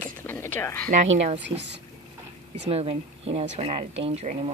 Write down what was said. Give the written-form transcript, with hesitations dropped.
Get them in the jar. Now he knows he's moving. He knows we're not in danger anymore.